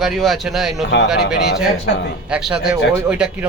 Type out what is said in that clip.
গাড়িও আছে না, এই নতুন গাড়ি বেরিয়েছে একসাথে, ওইটা কিরকম?